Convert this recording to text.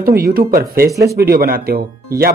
तुम YouTube पर faceless video बनाते हो या।